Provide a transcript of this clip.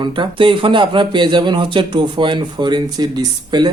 ফোনটা। তো এই ফোনে আপনারা পেয়ে যাবেন হচ্ছে 2.4 ইঞ্চি ডিসপ্লে।